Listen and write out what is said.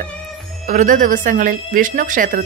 വ്രത ദിവസങ്ങളിൽ വിഷ്ണു ക്ഷേത്രത്തിൽ.